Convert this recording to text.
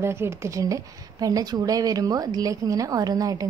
ചൂടാക്കി എടുത്തിട്ടുണ്ട്. അപ്പോൾ എണ്ണ ചൂടായി വരുമ്പോൾ ഇതിലേക്ക് ഇങ്ങനെ ഓരോന്നായിട്ട്.